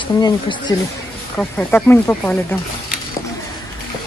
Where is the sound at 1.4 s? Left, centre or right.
Centre.